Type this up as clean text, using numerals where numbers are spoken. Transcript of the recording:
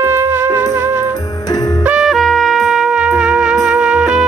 (no speech)